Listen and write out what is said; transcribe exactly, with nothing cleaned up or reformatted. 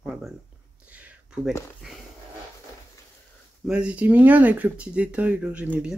Ouais, bah non. Poubelle. Bah, c'était mignonne avec le petit détail, là, j'aimais bien.